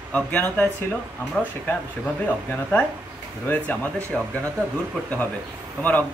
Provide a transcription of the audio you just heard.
অজ্ঞানতায় ছিল, আমরাও সেভাবে অজ্ঞানতায় রয়েছে। আমাদের সেই অজ্ঞানতা দূর করতে হবে। তোমার।